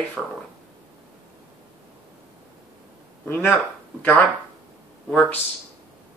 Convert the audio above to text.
For one. We know God works.